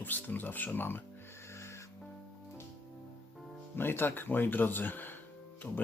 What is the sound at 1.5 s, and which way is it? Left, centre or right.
Music, left.